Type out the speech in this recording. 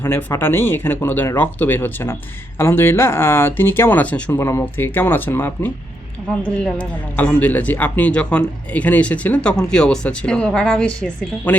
ধরনের ফাটা নেই, এখানে কোনো ধরনের রক্ত বের হচ্ছে না। আলহামদুলিল্লাহ। তিনি কেমন আছেন শুনবো না মুখ থেকে। কেমন আছেন মা আপনি? আলহামদুলিল্লাহ, ভালো। আলহামদুলিল্লাহ। জি, আপনি যখন এখানে এসেছিলেন তখন কি অবস্থা ছিল? ভাড়া বেশি ছিল। অনেক।